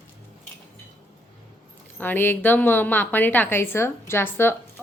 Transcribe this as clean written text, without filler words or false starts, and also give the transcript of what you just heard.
आणि एकदम मापाने टाकायचं, जास्त.